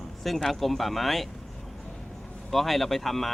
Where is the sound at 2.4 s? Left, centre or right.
Centre.